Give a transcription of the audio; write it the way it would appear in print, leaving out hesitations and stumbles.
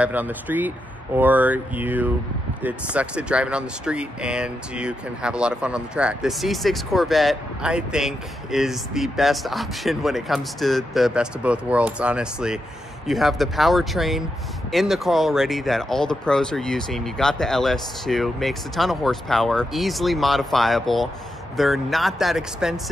It on the street, or it sucks at driving on the street and you can have a lot of fun on the track. The C6 Corvette, I think, is the best option when it comes to the best of both worlds, honestly. You have the powertrain in the car already that all the pros are using. You got the LS2, makes a ton of horsepower, easily modifiable. They're not that expensive.